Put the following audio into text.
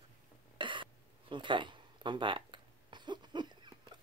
Okay, I'm back.